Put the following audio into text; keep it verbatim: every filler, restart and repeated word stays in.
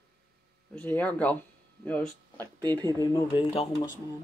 It was a year ago. It was like B P B movie, The Homeless Man.